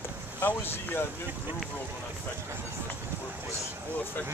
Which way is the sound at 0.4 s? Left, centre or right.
Left.